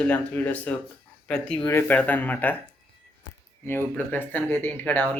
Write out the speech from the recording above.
Length videos ప్రతి video పెడతాను అనమాట. నేను ఇప్పుడు ప్రస్తుతానికైతే ఇంటికాడ ఎవరు.